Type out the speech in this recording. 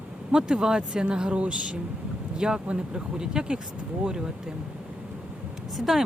Мотивація на гроші, як вони приходять, як їх створювати. Сідаємо.